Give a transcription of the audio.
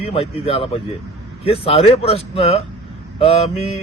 माहिती द्यायला पाहिजे. हे सारे प्रश्न मी.